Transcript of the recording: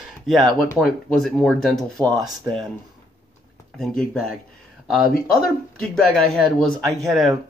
Yeah, at what point was it more dental floss than gig bag? The other gig bag I had was I had a